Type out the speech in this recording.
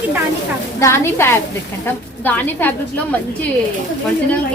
దాని ఫ్యాబ్రిక్. దాని ఫ్యాబ్రిక్ అంట. దాని ఫ్యాబ్రిక్ లో మంచి ఒరిజినల్.